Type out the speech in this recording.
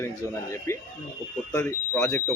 Zone అని చెప్పి ఒక కొత్తది ప్రాజెక్ట్.